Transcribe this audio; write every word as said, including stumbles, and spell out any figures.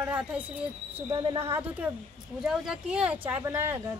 रहा था, इसलिए सुबह में नहा धो के पूजा वूजा किए, चाय बनाया, घर।